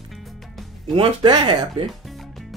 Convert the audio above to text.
Once that happened,